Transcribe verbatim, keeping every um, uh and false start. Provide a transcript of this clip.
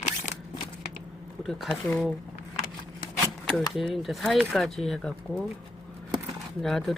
우리 가족들이 이제 사이까지 해갖고 아들.